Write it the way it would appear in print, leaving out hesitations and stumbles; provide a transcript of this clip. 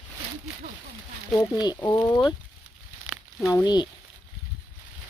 กกนี่ โอ้ย เงานี่